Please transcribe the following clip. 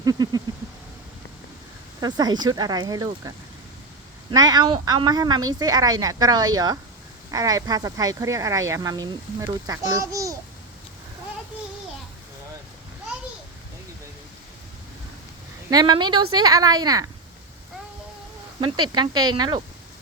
เธอใส่ชุดอะไรให้ลูกอะ นายเอามาให้มามิซิอะไรเนี่ยเกรยเหรอ อะไรภาษาไทยเขาเรียกอะไรอะมามิไม่รู้จักลืม Daddy. Daddy. Daddy. ไหนมามิดูซิอะไรน่ะ มันติดกางเกงนะลูก